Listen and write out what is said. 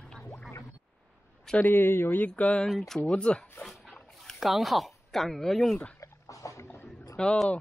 这里有一根竹子，刚好赶鹅用的。然后。